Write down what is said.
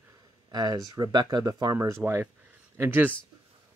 as Rebecca, the farmer's wife, and just